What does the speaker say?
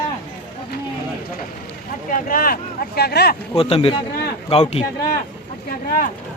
811, 811. कोथिंबीर गावठी. 811, 811.